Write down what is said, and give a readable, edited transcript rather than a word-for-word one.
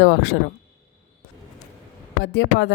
అక్షరం. పద్యపాద.